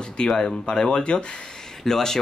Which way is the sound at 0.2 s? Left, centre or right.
Left.